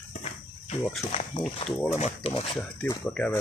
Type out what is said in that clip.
Juoksu muuttuu olemattomaksi ja tiukka kävely.